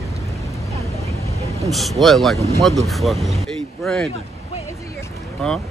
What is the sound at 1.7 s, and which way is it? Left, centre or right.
Speech, centre.